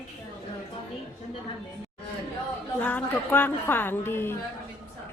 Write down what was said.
ร้านก็กว้างขวางดี